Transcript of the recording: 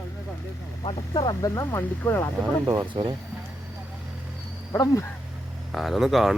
പടച്ച റബ്ബെന്നാ മണ്ടിക്കോളാ. ആനുണ്ടോ പടച്ചോനെ? ഇവിടെ. ആനൊന്നും.